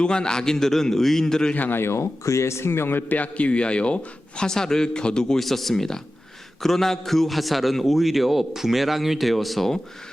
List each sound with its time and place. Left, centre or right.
0.0 s a man's voice: centre
1.7 s a man's voice: left
3.1 s a man's voice: left
4.4 s a man's voice: centre
5.4 s a man's voice: centre